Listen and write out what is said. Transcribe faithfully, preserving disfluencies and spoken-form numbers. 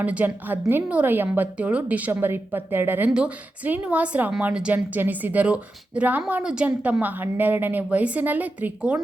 ರಾಮಾನುಜನ್ ಹದಿನೆಂಟುನೂರ ಎಂಬತ್ತೇಳು ಡಿಸೆಂಬರ್ ಇಪ್ಪತ್ತೆರಡರಂದು ಶ್ರೀನಿವಾಸ್ ರಾಮಾನುಜನ್ ಜನಿಸಿದರು. ರಾಮಾನುಜನ್ ತಮ್ಮ ಹನ್ನೆರಡನೇ ವಯಸ್ಸಿನಲ್ಲೇ ತ್ರಿಕೋನ.